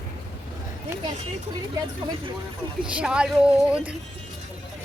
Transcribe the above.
বিশাল রোদ।